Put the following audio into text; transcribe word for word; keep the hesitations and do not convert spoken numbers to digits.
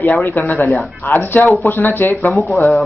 यावेळी करण्यात आल्या. आजच्या उपोषणाचे प्रमुख.